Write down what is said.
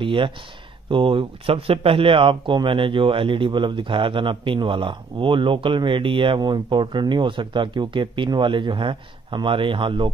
है। तो सबसे पहले आपको मैंने जो LED bulb दिखाया था ना पिन वाला, वो लोकल मेड ही है, वो इम्पोर्टेंट नहीं हो सकता क्योंकि पिन वाले जो हैं हमारे यहाँ लोकल।